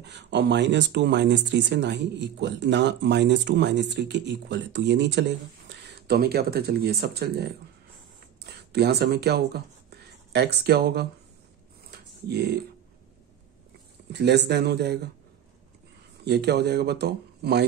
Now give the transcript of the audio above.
और -2 -3 से ना ही इक्वल, ना -2 -3 के इक्वल है, तो ये नहीं चलेगा। तो हमें क्या पता चल गया, सब चल जाएगा। तो यहां से हमें क्या होगा, x क्या होगा, ये लेस देन हो जाएगा, ये क्या हो जाएगा बताओ,